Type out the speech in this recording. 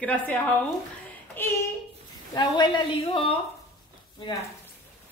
Gracias a U. Y la abuela ligó, mirá.